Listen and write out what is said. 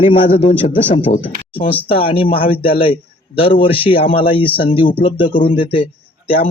आणि माझं दोन शब्द संपवतो. संस्था आणि महाविद्यालय दरवर्षी आम्हाला ही संधी उपलब्ध करून देते. त्यामुळे.